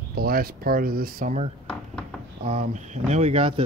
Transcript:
the last part of this summer. And then we got